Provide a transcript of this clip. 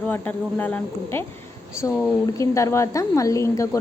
వాటర్గా ఉండాలనుకుంటే. సో ఉడికిన తర్వాత మళ్ళీ ఇంకా.